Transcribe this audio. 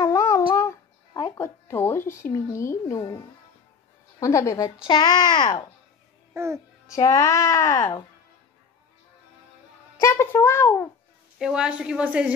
Lá, lá. Ai, gostoso esse menino. Manda beba. Tchau. Tchau. Tchau, pessoal. Eu acho que vocês